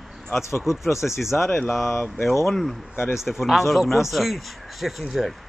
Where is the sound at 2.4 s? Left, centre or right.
Centre.